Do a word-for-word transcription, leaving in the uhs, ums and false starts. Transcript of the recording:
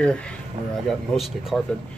Here, where I got most of the carpet.